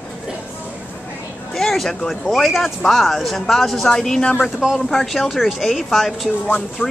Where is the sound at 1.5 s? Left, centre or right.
Centre.